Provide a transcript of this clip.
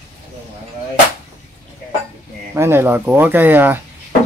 Máy này là của cái.